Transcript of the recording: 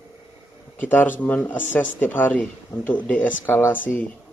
Kita harus mengakses setiap hari untuk deeskalasi.